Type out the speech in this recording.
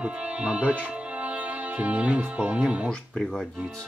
На даче, тем не менее, вполне может пригодиться.